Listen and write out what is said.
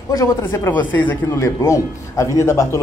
Hoje eu vou trazer para vocês aqui no Leblon, Avenida Bartolomeu.